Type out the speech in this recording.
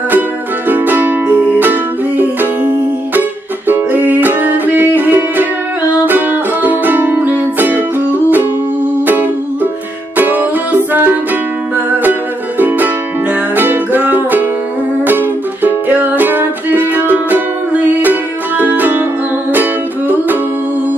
Leaving me here on my own. It's a cruel, cruel summer. Now you're gone. You're not the only one. Cruel.